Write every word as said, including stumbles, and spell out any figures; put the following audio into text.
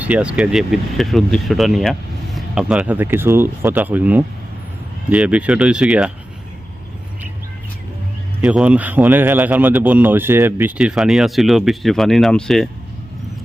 আজকে যে বিশেষ উদ্দেশ্যটা নিয়ে আপনার সাথে কিছু কথা কইমু। যে বিষয়টা হয়েছে গিয়া, এখন অনেক এলাকার মধ্যে বন্যা হয়েছে, বৃষ্টির পানি আসছিল, বৃষ্টির পানি নামছে।